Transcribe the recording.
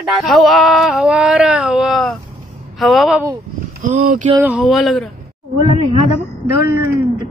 हवा हवा आ रहा है, हवा हवा बाबू। हाँ क्या हवा लग रहा है। बोला नहीं। हाँ दबो।